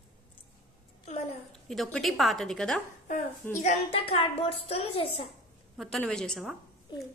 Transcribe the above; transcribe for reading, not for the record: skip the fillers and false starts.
మన ఇదొక్కటి పాతది కదా? ఇదంతా కార్డ్బోర్డ్స్ తో చేసా. మొత్తం నువ్వే చేసావా?